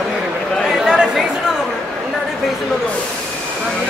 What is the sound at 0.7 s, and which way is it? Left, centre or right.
Chatter, centre.